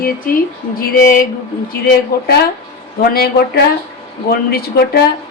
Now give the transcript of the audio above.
দিয়েছি জিরে গোটা, ধনে গোটা, গোলমরিচ গোটা।